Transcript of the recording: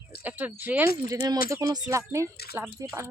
একটা ড্রেনের মধ্যে কোনো স্ল্যাব নেই, স্ল্যাব দিয়ে পার।